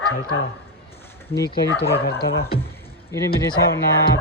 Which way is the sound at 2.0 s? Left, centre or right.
Left.